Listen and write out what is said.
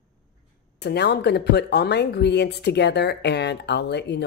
So now I'm going to put all my ingredients together and I'll let you know.